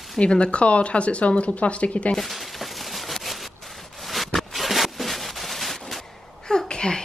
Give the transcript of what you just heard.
Even the cord has its own little plasticky thing. Okay.